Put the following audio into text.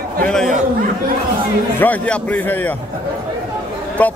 Olha aí, ó. Jorge de Aprígio aí, ó. Top.